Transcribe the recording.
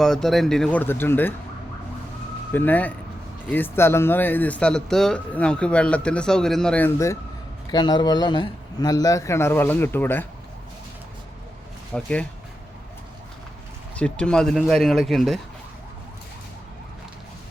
ഭാഗത്ത് റെൻറ്റിന് കൊടുത്തിട്ടുണ്ട്. പിന്നെ ഈ സ്ഥലം എന്ന് പറയുന്നത്, ഈ സ്ഥലത്ത് നമുക്ക് വെള്ളത്തിന്റെ സൗകര്യം എന്ന് പറയുന്നത് കിണർ വെള്ളമാണ്. നല്ല കിണർ വെള്ളം കിട്ടും ഇവിടെ. ഓക്കെ, ചുറ്റും മതിലും കാര്യങ്ങളൊക്കെ ഉണ്ട്.